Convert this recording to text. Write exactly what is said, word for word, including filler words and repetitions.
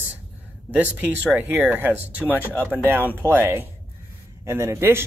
This piece right here has too much up and down play. And then additionally,